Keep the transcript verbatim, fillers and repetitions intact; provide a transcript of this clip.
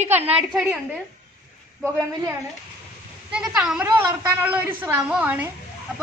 ഈ കണ്ണാടി ചെടിയുണ്ട്, ബൊഗൻവില്ലയാണ്. ഇതെന്റെ താമര വളർത്താനുള്ള ഒരു ശ്രമമാണ്. അപ്പൊ.